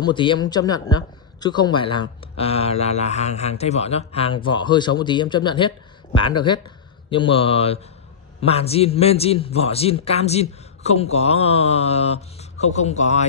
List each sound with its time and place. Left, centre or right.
0.0 s a man's voice: centre